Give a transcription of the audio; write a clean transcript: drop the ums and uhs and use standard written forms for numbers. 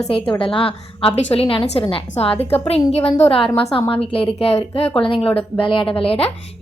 சேர்த்து விடலாம் அப்படி சொல்லி நினச்சிருந்தேன். ஸோ அதுக்கப்புறம் இங்கே வந்து ஒரு 6 மாதம் அம்மா வீட்டில் இருக்க இருக்க குழந்தைங்களோட விளையாட விளையாட.